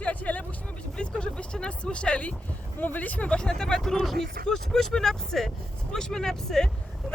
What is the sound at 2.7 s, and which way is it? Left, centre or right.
Speech, left.